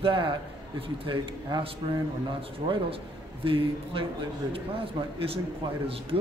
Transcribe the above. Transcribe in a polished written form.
That if you take aspirin or nonsteroidals, the platelet-rich plasma isn't quite as good.